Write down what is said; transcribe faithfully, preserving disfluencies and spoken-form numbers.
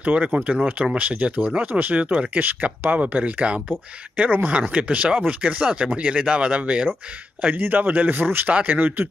Contro il nostro massaggiatore, il nostro massaggiatore che scappava per il campo e Romano, che pensavamo scherzasse ma gliele dava davvero, gli dava delle frustate, noi tutti.